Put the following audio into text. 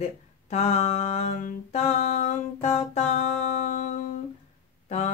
で、タンタンタタンタ。